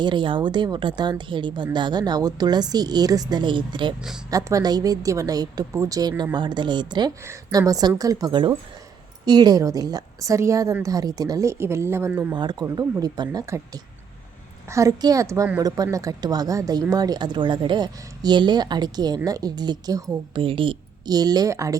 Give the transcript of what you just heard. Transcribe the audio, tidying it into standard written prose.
ಯಾವುದೇ ವ್ರತ ಅಂತ ಹೇಳಿ ಬಂದಾಗ ನಾವು ತುಳಸಿ ಏರಿಸ್ದಲೇ ಇದ್ದರೆ ಅಥವಾ ನೈವೇದ್ಯವನ್ನು ಇಟ್ಟು ಪೂಜೆಯನ್ನು ಮಾಡ್ದಲೇ ಇದ್ದರೆ ನಮ್ಮ ಸಂಕಲ್ಪಗಳು ಈಡೇರೋದಿಲ್ಲ. ಸರಿಯಾದಂತಹ ರೀತಿಯಲ್ಲಿ ಇವೆಲ್ಲವನ್ನು ಮಾಡಿಕೊಂಡು ಮುಡಿಪನ್ನು ಕಟ್ಟಿ. ಹರಕೆ ಅಥವಾ ಮುಡುಪನ್ನು ಕಟ್ಟುವಾಗ ದಯಮಾಡಿ ಅದರೊಳಗಡೆ ಎಲೆ ಅಡಿಕೆಯನ್ನು ಇಡಲಿಕ್ಕೆ ಹೋಗಬೇಡಿ. ಎಲೆ ಅಡಿಕೆ.